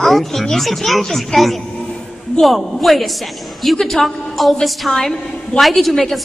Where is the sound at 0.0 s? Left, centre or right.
Centre.